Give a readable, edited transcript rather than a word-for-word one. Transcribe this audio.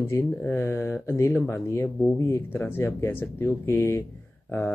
जिन अनिल अंबानी है वो भी एक तरह से आप कह सकते हो कि।